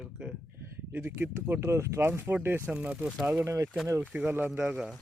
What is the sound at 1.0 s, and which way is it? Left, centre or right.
Speech, right.